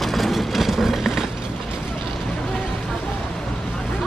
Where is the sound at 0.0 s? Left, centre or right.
Centre.